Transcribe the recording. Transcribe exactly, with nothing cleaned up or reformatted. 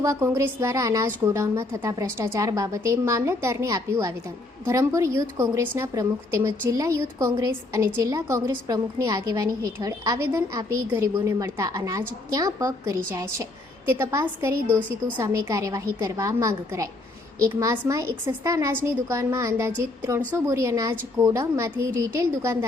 યુવા કોંગ્રેસ દ્વારા અનાજ ગોડાઉનમાં થતા ભ્રષ્ટાચાર બાબતે મામલતદારને આપ્યું આવેદન. ધરમપુર યુથ કોંગ્રેસના પ્રમુખ તેમજ જિલ્લા યુથ કોંગ્રેસ અને જિલ્લા કોંગ્રેસ પ્રમુખની આગેવાની હેઠળ આવેદન આપી ગરીબોને મળતા અનાજ ક્યાં પગ કરી જાય છે તે તપાસ કરી દોષિતો સામે કાર્યવાહી કરવા માંગ કરાઈ. એક માસમાં એક સસ્તા અનાજની દુકાનમાં અંદાજિત ત્રણસો બોરી અનાજ ગોડાઉનમાંથી રિટેલ દુકાનદાર.